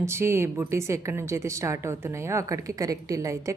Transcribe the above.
నుంచి బుటీస్ ఎక్కడి నుంచి అయితే స్టార్ట్ అవుతున్నాయో అక్కడికి కరెక్ట్ ఇలా అయితే.